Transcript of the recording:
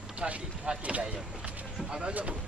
パーティー、パーティー大丈夫。あ、大丈夫。